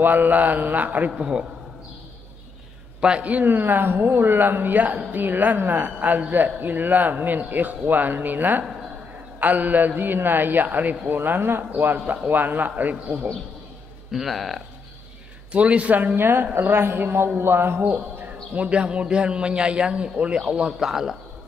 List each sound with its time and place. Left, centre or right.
0.0 s a woman's voice: right
1.1 s a man's voice: centre
3.0 s a man's voice: centre
3.3 s a woman's voice: right
14.1 s speech: centre
15.5 s a man's voice: right
16.2 s speech: right
17.9 s a man's voice: right; by 21.2 s centre